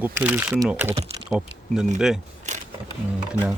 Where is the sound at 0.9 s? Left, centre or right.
Right.